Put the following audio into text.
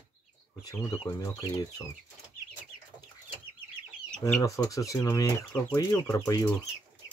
Почему такое мелкое яйцо? Энрофлоксацином я их пропоил.